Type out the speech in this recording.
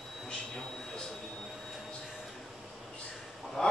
Больше няма да садить. Tak.